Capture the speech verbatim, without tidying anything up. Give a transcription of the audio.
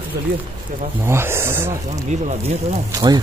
Ali, Nossa. Mas tem uma mesa lá dentro, não. Olha.